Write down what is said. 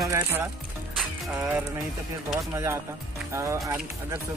हो गया थोड़ा, और नहीं तो फिर बहुत मज़ा आता। और अगर।